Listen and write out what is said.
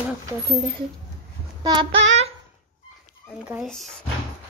पापा। अरे गाइस।